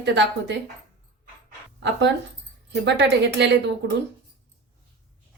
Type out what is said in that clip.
ते दाखवते. आपण हे बटाटे घेतलेले आहेत उकडून.